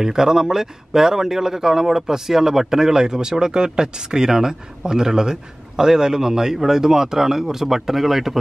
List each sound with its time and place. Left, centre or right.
0.0 s speech: centre